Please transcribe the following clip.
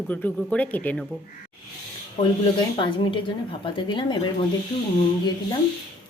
টুকরো টুকরো করে কেটে নেবো। ওলগুলোকে আমি 5 মিনিটের জন্য ভাপাতে দিলাম। এবার মধ্যে একটু নুন দিয়ে দিলাম।